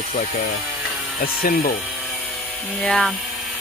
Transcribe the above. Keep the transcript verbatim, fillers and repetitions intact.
It's like a, a symbol. Yeah.